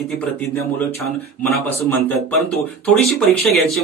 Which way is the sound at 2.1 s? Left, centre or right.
Centre.